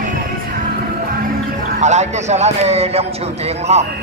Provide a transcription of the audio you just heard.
啊，来介绍咱的梁树亭吼。